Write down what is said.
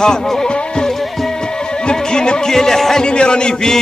نبكي نبكي على حالي اللي راني فيه.